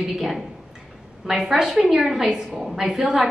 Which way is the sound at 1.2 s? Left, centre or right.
Centre.